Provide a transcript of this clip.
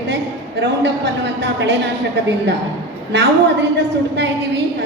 Round up ಅನ್ನುವಂಥ ಕಳೆನಾಶಕದಿಂದ ನಾವು ಅದರಿಂದ ಸುಡ್ತಾ ಇದ್ದೀವಿ.